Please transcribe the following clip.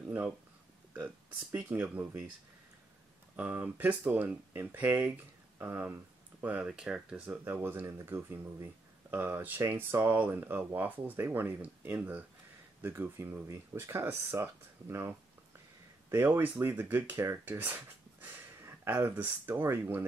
You know, speaking of movies, Pistol and Peg, what other characters that wasn't in the Goofy movie? Chainsaw and Waffles, they weren't even in the Goofy movie, which kind of sucked, you know. They always leave the good characters out of the story when